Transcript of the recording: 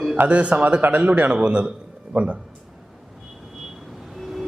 അത് കടലിലൂടെയാണ് പോകുന്നത് കൊണ്ട്.